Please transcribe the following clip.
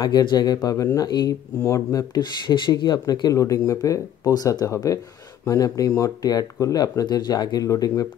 আগের জায়গায় পাবেন না। এই মড ম্যাপটির শেষে গিয়ে আপনাকে লোডিং ম্যাপে পৌঁছাতে হবে। মানে আপনি এই মডটি অ্যাড করলে আপনাদের যে আগের লোডিং ম্যাপ।